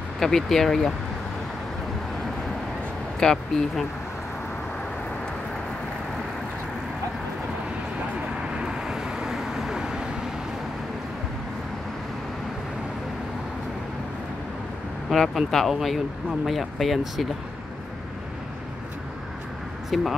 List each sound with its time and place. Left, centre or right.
0.2 s speech: centre
3.2 s speech: centre
8.4 s vehicle: centre
15.0 s speech: centre
19.9 s speech: centre